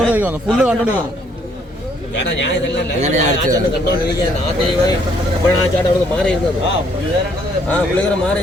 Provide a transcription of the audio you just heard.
Full കണ്ടോണ്ടിരിക്കുന്നു. ചേട്ടാ, ഞാൻ ഇതെല്ലാം കണ്ടോണ്ടിരിക്കുകയാണ്. ആദ്യമായി അപ്പോഴാണ് ആ ചേട്ടാ അവിടെ മാറിയിരുന്നത്. ആ പുള്ളിക്കാരൻ മാറി.